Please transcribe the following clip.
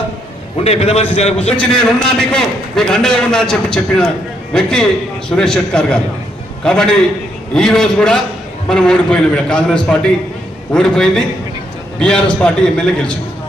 ఉండే పెద్ద మనిషి జర కూర్చొని నేనున్నా మీకు అండగా ఉన్నా అని చెప్పిన వ్యక్తి సురేష్ షెట్కార్ గారు. కాబట్టి ఈ రోజు కూడా మనం ఓడిపోయినాం. ఇక్కడ కాంగ్రెస్ పార్టీ ఓడిపోయింది, BRS party MLA గెలిచింది.